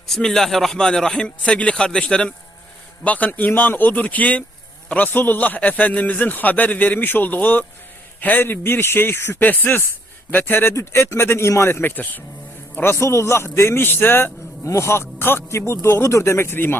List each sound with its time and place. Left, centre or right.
0.1 s a man's voice: centre
3.0 s a man's voice: left
9.4 s a man's voice: left
10.8 s a man's voice: left
11.8 s a man's voice: left
12.7 s a man's voice: left
14.6 s a man's voice: left
15.4 s a man's voice: left